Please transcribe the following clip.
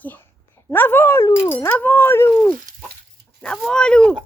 На волю! На волю! На волю!